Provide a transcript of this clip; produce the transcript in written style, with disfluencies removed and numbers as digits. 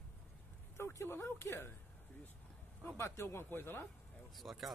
Então aquilo lá é o quê? Cristo. Não bateu alguma coisa lá? Só que a